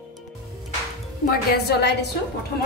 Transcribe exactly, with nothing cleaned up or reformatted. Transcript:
মই গেছ জ্বলাই দিছোঁ। প্ৰথমত।